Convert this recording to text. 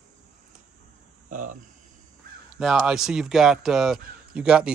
Now I see you've got the